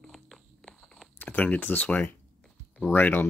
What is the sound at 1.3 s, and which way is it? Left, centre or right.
Speech, left.